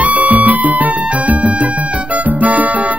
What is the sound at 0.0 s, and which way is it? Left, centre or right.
Music, right.